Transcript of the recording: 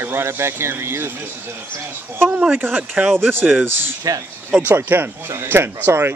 I brought it back here and reused it. Oh my God, Cal, this is... 10. Oh, sorry, 10. 10, sorry.